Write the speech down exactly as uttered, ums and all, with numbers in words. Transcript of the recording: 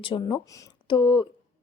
জন্য। তো।